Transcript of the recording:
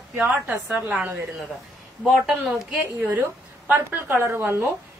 Pure ടെസറിലാണ് വരുന്നത്. Bottom നോക്കിയ ഈ ഒരു പർപ്പിൾ കളർ വന്നു.